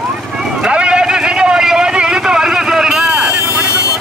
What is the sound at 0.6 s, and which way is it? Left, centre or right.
Vehicle, centre.